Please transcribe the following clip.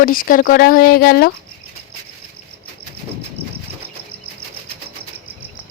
পরিষ্কার করা হয়ে গেল।